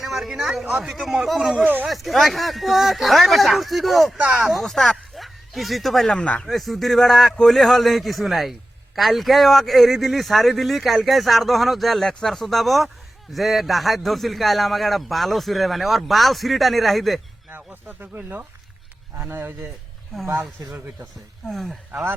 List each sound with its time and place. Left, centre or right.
0.0 s a sound: centre
0.6 s speech: centre
0.9 s speech: centre
1.6 s speech: right
1.9 s speech: centre
4.6 s speech: centre
6.1 s speech: left
6.4 s speech: centre
17.8 s speech: right
19.1 s speech: right
21.5 s speech: centre